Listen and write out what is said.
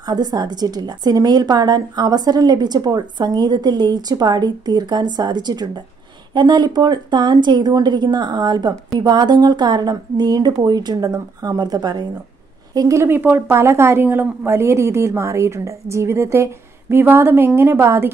അത് സാധിച്ചിട്ടില്ല. സിനിമയിൽ പാടാൻ അവസരം ലഭിച്ചപ്പോൾ സംഗീതത്തിൽ ലയിച്ചു പാടി തീർക്കാൻ സാധിച്ചിട്ടുണ്ട്. എന്നാൽ ഇപ്പോൾ താൻ ചെയ്തുകൊണ്ടിരിക്കുന്ന ആൽബം വിവാദങ്ങൾ കാരണം നീണ്ടുപോയിട്ടുണ്ടെന്നും അമൃത പറയുന്നു. എങ്കിലും ഇപ്പോൾ പല കാര്യങ്ങളും വലിയ രീതിയിൽ മാറിയിട്ടുണ്ട്. ജീവിതത്തെ വിവാദം എങ്ങനെ ബാധിക്കും.